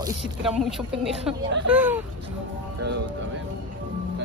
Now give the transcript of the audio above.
Y si tira mucho, pendeja. Pero también.